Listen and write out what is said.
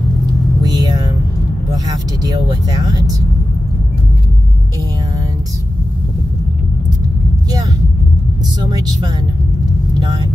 We will have to deal with that. And yeah, so much fun not